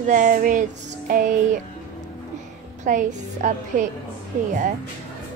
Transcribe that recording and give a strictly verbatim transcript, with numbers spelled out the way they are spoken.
There is a place up here.